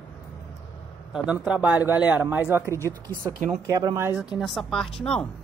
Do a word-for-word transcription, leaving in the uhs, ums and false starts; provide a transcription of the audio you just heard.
Tá dando trabalho, galera, mas eu acredito que isso aqui não quebra mais aqui nessa parte, não.